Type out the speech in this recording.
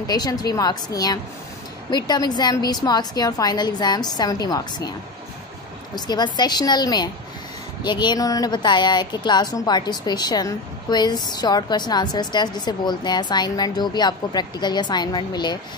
3 marks की हैं, mid term exam 20 marks के हैं और final exam 70 marks के हैं। उसके बाद सेशनल में ये अगेन उन्होंने बताया है कि classroom participation, quiz, short question answers, test जिसे बोलते हैं, असाइनमेंट, जो भी आपको प्रैक्टिकल या असाइनमेंट मिले।